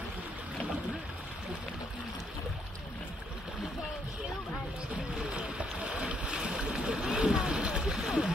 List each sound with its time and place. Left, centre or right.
5.1 s boat: right
6.9 s splash: right